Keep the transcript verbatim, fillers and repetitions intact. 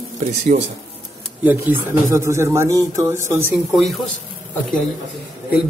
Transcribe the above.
Preciosa. Y aquí están los otros hermanitos, son cinco hijos. Aquí hay el